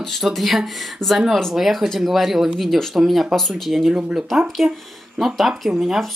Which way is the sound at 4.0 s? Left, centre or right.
Centre.